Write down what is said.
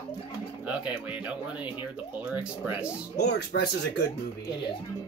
Okay, we don't want to hear the Polar Express. Polar Express is a good movie. It is.